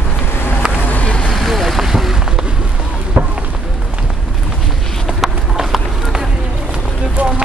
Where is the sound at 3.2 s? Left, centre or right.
Right.